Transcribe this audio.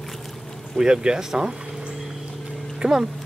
We have guests, huh? Come on.